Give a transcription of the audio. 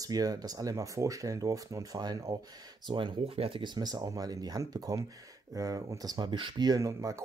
Wir das alle mal vorstellen durften und vor allem auch so ein hochwertiges Messer auch mal in die Hand bekommen und das mal bespielen und mal